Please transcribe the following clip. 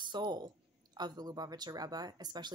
Soul of the Lubavitcher Rebbe, especially.